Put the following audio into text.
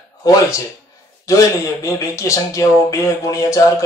હોય છે. જોઈ લઈએ, બે બેકી સંખ્યાઓ 2 ગુણ્યા 4.